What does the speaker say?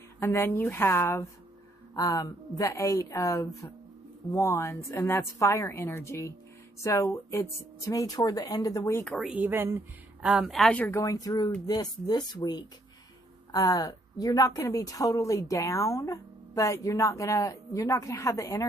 And then you have the Eight of Wands, and that's fire energy. So it's, to me, toward the end of the week, or even as you're going through this week, you're not going to be totally down, but you're not going to have the energy.